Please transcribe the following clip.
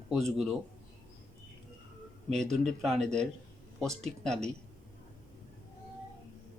কোষগুলো মেরুদণ্ডী প্রাণীদের পৌষ্টিক নালী।